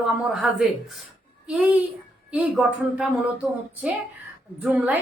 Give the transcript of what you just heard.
আমর হাজির। এই গঠনটা মূলত হচ্ছে জুমলায়।